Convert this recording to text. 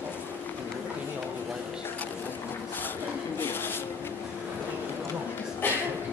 Give me all the wipes.